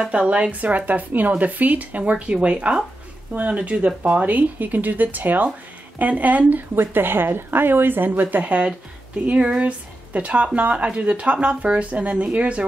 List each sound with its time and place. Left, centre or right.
0.2 s speech: right
0.6 s speech: right
6.7 s a woman's voice: right
9.4 s speech: right